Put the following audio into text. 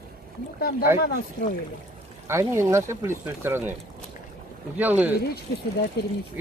Ну, там дома настроили. Они насыпали с той стороны. Сделали. И речку сюда переместили.